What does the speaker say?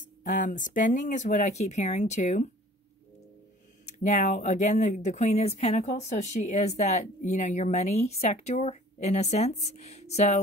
Spending is what I keep hearing too. Now, again, the Queen is Pentacles, so she is that, you know, your money sector in a sense. So